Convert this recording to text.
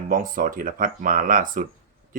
บ้องสอธีรพัฒน์มาล่าสุด